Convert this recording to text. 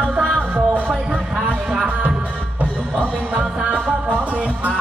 สาวส่งไปทักทายกัน ขอเป็นบ่าวสาวก็ขอเป็นบ่